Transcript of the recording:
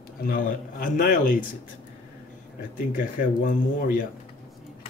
Annihilates it. I think I have one more, yeah.